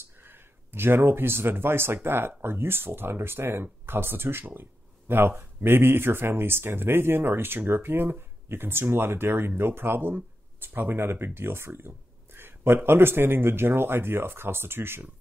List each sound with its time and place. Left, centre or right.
0.2 s speech: right